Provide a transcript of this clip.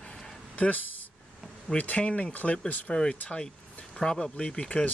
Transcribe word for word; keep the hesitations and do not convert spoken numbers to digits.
This retaining clip is very tight, probably because